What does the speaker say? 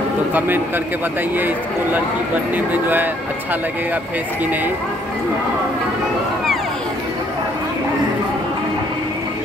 तो कमेंट करके बताइए इसको लड़की बनने में जो है अच्छा लगेगा फेस की नहीं।